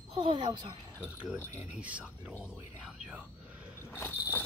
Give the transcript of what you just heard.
Oh, that was hard. That was good, man. He sucked it all the way down, Joe.